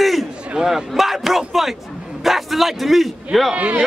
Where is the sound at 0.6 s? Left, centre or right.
Centre.